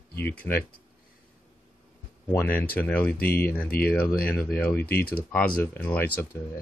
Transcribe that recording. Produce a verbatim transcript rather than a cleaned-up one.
You connect one end to an L E D and then the other end of the L E D to the positive, and it lights up the